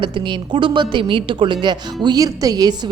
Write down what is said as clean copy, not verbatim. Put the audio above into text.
என் குடும்பத்தை மீட்டுக் கொள்ளுங்க. உயிர்த்த இயேசுவே.